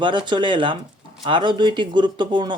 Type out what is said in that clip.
এবারও চলে এলাম আরও দুইটি গুরুত্বপূর্ণ।